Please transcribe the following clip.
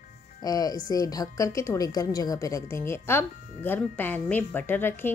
इसे ढक करके थोड़े गर्म जगह पे रख देंगे। अब गर्म पैन में बटर रखेंगे।